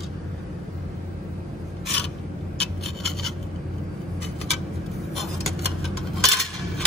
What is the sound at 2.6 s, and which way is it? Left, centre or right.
Rub, centre.